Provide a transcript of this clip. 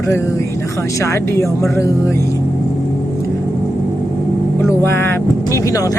เลยนะคะช้าเดียวมาเลย บ่รู้ว่ามีพี่น้อง